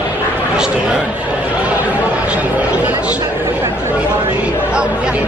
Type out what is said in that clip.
Still good.